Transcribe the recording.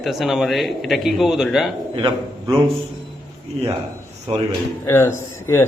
দেখতেছেন আমার এটা কি কবুতর এটা? এটা ব্রোঞ্জ, ইয়া সরি ভাই, এটা।